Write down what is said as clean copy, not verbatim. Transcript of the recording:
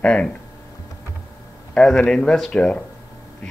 And as an investor,